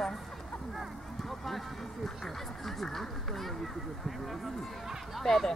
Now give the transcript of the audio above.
Beide.